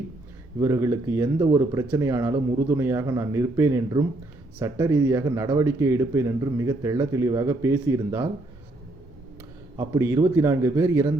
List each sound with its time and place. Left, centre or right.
0.6 s a man's voice: centre
9.7 s a man's voice: centre